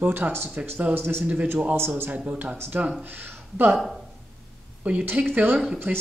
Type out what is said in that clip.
Botox to fix those. This individual also has had Botox done. But when you take filler, you place